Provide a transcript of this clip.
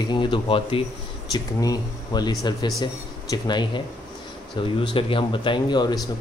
देखेंगे तो बहुत ही चिकनी वाली सरफेस है, चिकनाई है। सो यूज़ करके हम बताएंगे और इसमें।